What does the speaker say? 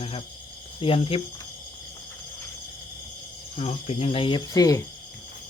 นะครับเซียนทิพย์ เอาเป็นยังไง FC